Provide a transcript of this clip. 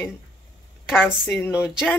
Carcinogenic.